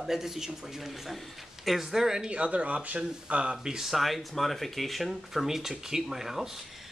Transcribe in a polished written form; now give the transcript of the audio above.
Best decision for you and your family. Is there any other option besides modification for me to keep my house?